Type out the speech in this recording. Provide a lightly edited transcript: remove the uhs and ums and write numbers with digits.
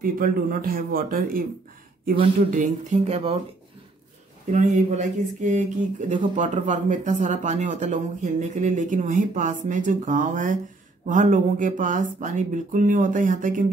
People do not have water even to drink. Think about. इन्होंने यही बोला कि इसके कि देखो वाटर पार्क में इतना सारा पानी होता है लोगों को खेलने के लिए, लेकिन वहीं पास में जो गांव है वहाँ लोगों के पास पानी बिल्कुल नहीं होता, यहाँ तक कि उनके।